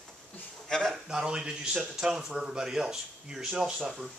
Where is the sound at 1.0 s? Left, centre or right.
Centre.